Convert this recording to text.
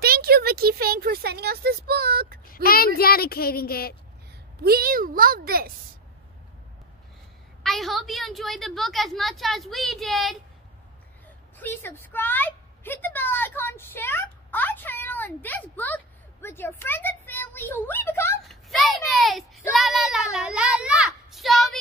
Thank you, Vicky Fang, for sending us this book. And dedicating it. We love this. I hope you enjoyed the book as much as we did. Please subscribe, hit the bell icon, share our channel and this book with your friends and family so we become famous! La la la la la la!